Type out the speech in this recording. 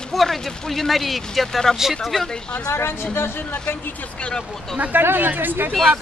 В городе в кулинарии где-то работала. Она раньше даже на кондитерской работала. На кондитерской.